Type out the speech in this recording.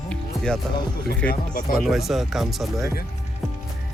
हे आता विकेट बनवायचं काम चालू आहे.